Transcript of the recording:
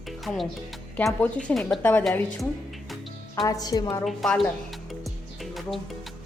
ખમો, ક્યાં પહોંચ્યું છે ને એ બતાવવા જ આવી છું. આ છે મારો પાર્લર રૂમ.